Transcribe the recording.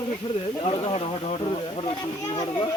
হটো হটো হটো হটো হটো।